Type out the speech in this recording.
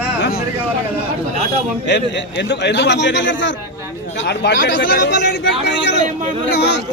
ఎందుకు పంపారు? ఆడు బడ్జెట్ పెట్టాడు.